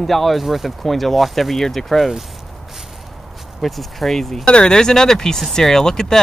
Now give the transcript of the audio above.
Dollars worth of coins are lost every year to crows, which is crazy. There's another piece of cereal. Look at that.